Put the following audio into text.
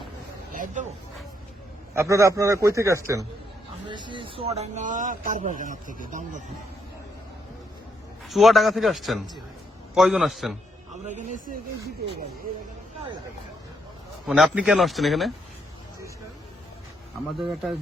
আপনারা আপনারা কই থেকে আসছেন? আমরা এসেছি চুয়াডাঙ্গা কারবারগাঁ থেকে, দামোদর থেকে। চুয়াডাঙ্গা থেকে আসছেন? কয়জন আসছেন? আমরা এখানে এসেছি এই দুটো গাড়ি, এই দেখেন একটা, এই দেখেন। মানে আপনি কেন আসছেন এখানে? আমাদের একটা।